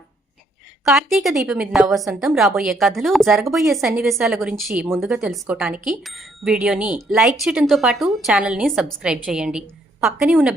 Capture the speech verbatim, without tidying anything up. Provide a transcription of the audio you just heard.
కార్తీక దీపం మీద నవవసంతం రాబోయే కథలు, జరగబోయే సన్నివేశాల గురించి ముందుగా తెలుసుకోవటానికి వీడియోని లైక్ చేయడంతో పాటు ఛానల్ని సబ్స్క్రైబ్ చేయండి. పక్కనే ఉన్న.